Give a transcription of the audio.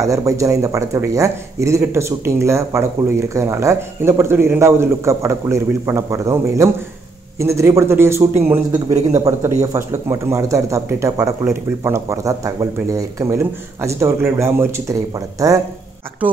Azerbaijan இந்த படத்துடைய இறுதிக்கட்ட ஷூட்டிங்கில் படக்குழு இருக்கிறதுனால இந்த படத்துடைய இரண்டாவது லுக்கை படக்குழு ரிவீல் பண்ண போகிறதும், மேலும் இந்த திரைப்படத்துடைய ஷூட்டிங் முடிஞ்சதுக்கு பிறகு இந்த படத்துடைய ஃபர்ஸ்ட் லுக் மற்றும் அடுத்த அடுத்த அப்டேட்டாக படக்குழு ரிவீல் பண்ண போகிறதா தகவல் வெளியாயிருக்கு. மேலும் அஜித் அவர்களோட விடாமுயற்சி திரைப்படத்தை அக்டோபர்